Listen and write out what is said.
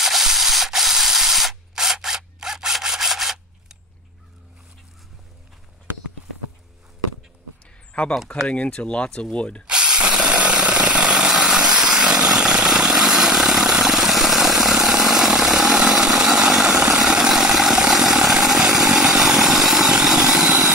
How about cutting into lots of wood?